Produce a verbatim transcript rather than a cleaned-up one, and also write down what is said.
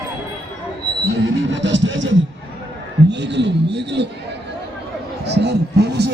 అది విరిగిపోతే స్టేజ్ అది. మైకులు, మైకులు సార్, పోలీసు.